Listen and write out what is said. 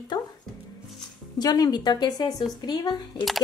Yo le invito a que se suscriba, es